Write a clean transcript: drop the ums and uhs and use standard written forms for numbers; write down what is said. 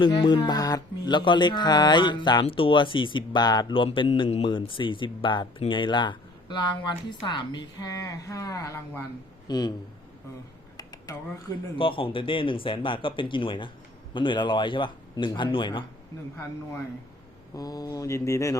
10,000 บาท มี แล้วก็เลขท้าย ห้ารางวัล 3 ตัว 40 บาท รวมเป็น 10,040 บาท เป็นไงล่ะ รางวัลที่สามมีแค่ห้ารางวัล อืม เออเราก็คือหนึ่ง ก็ของเต้เต้100,000 บาทก็เป็นกี่หน่วยนะ มันหน่วยละ100ใช่ป่ะ1,000 หน่วยเนาะ 1,000หน่วย อ๋อยินดีด้วยเนาะ